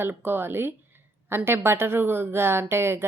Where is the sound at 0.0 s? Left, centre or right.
Right.